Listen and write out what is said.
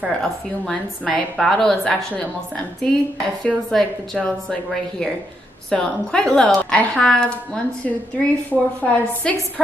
For a few months. My bottle is actually almost empty. It feels like the gel is like right here. So I'm quite low. I have 1, 2, 3, 4, 5, 6